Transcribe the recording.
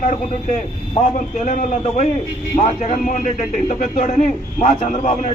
మాట్లాడుకుంటుంటే పాపం తెలియని వాళ్ళంతా పోయి మా జగన్మోహన్ రెడ్డి అంటే ఇంత పెద్దోడని, మా చంద్రబాబు నాయుడు.